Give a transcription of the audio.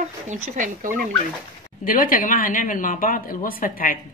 ونشوف هي متكونه من إيه. دلوقتي يا جماعة هنعمل مع بعض الوصفة بتاعتنا.